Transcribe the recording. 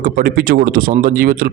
പഠിപ്പിച്ചു കൊടുത്തു, സ്വന്തം ജീവിതത്തിൽ.